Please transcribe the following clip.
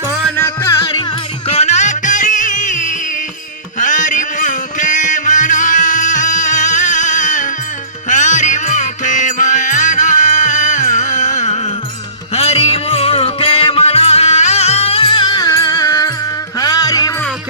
कोण करी, कोण करी, हरिमुखे म्हणा, हरिमुखे म्हणा, हरिमुखे म्हणा, हरिमुखे.